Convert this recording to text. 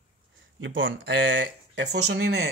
Λοιπόν, εφόσον είναι